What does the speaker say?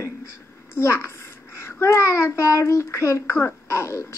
Yes, we're at a very critical age.